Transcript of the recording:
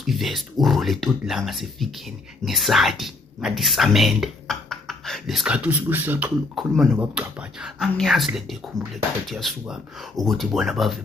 Ivest urole toti la ngasefikini ngesadi ngathi samende. Lesikhathi uSibusiso akhuluma noBaba Gcabhatsha, angiyazi lento ekhumbule ecourt yasukami ukuthi bona bave.